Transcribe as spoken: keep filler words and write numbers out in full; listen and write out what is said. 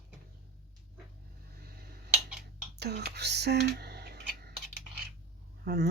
Так, все. А ну.